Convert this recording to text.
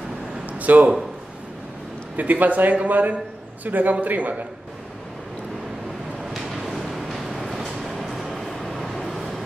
So, titipan saya yang kemarin sudah kamu terima kan?